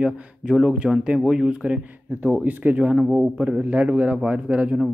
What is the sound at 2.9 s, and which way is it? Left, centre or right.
A man's voice, centre.